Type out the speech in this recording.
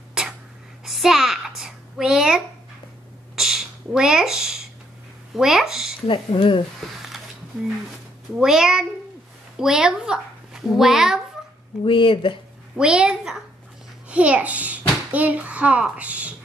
T, sat. With, ch, wish, wish. Like, where, with, web, with, hish, in hosh.